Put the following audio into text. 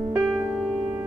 (no speech)